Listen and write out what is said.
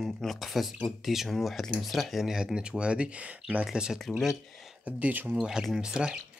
القفز وديتهم لواحد المسرح، يعني هاد النتوه هادي مع ثلاثة الولاد ديتهم لواحد المسرح.